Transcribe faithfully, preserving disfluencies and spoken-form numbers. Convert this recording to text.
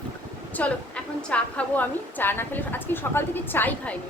চলো এখন চা খাবো আমি। চা না খেলে আজকে সকাল থেকে চাই খাইনি।